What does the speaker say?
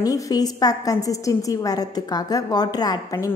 Face pack consistency வரத்துக்காக water add பண்ணி.